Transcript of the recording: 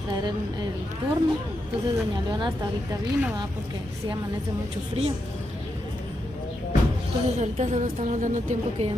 Traer el turno. Entonces doña Leona hasta ahorita vino, ¿verdad? Porque sí amanece mucho frío. Entonces ahorita solo estamos dando tiempo que ya